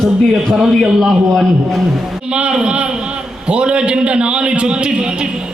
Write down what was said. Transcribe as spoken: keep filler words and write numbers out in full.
സിദ്ദീഖ് റളിയല്ലാഹു അൻഹു. കോളേജിന്റെ നാല് ചുറ്റിൽ.